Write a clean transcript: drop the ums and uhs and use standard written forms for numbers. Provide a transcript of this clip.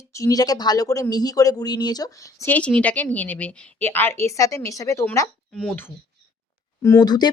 চিনিটাকে ভালো করে মিহি করে গুঁড়িয়ে নিয়েছো সেই চিনিটাকে নিয়ে নেবে। আর এর সাথে মেশাবে তোমরা মধু। মধুতে।